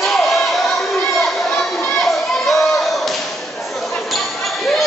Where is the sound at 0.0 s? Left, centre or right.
Centre.